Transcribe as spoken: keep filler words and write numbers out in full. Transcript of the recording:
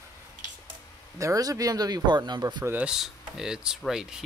There is a B M W part number for this. It's right here.